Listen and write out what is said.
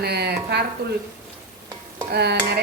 காரத்தூள் நிறைய.